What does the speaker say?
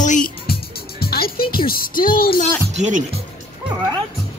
I think you're still not getting it. What?